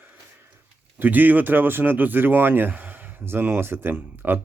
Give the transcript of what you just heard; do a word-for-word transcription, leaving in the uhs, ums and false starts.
Тоді його треба ще на дозрівання заносити. А